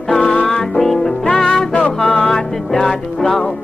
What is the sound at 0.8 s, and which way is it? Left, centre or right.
Music, centre.